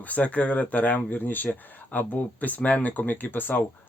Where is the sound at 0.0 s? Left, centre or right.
Left.